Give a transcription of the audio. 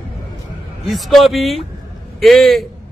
इसको भी ये।